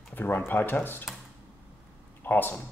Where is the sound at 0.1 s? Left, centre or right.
Left.